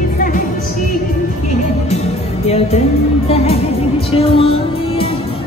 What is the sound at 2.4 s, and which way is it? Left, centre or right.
Speech, left.